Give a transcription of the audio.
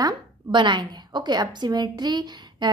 बनाएंगे। ओके, अब सिमेट्री।